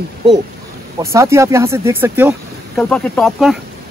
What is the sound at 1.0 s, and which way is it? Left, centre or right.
Speech, centre.